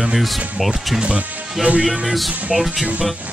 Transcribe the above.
Gavilanes Marching Band. Gavilanes Marching Band.